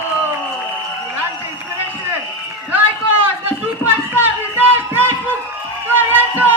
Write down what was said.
Inspiration, the icon, the superstar Riteish Deshmukh.